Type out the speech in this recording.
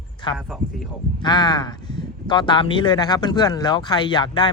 ครับ 5246 ก็ตามนี้เลยนะครับเพื่อนๆ แล้วใครอยากได้